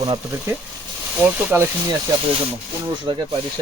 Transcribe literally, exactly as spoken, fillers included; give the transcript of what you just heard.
আপনাদেরকে কত কালেকশন নিয়ে আসছি আপনাদের জন্য। পনেরোশো টাকায় পাইরি।